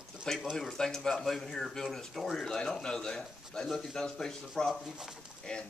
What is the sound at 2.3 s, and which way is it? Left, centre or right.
A man's voice, centre.